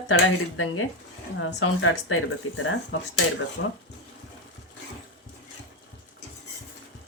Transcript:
ತಳ ಹಿಡಿದಂಗೆ ಸೌಂಡ್ ಆಡಿಸ್ತಾ ಇರಬೇಕು, ಈ ಥರ ಮಗ್ಸ್ತಾ ಇರಬೇಕು.